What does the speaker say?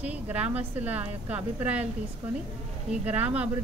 గ్రామస్తుల యొక్క అభిప్రాయాలు తీసుకొని ఈ గ్రామ అభివృద్ధి.